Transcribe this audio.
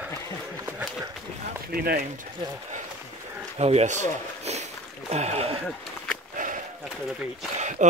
Aptly named. Yeah. Oh yes. After the beach.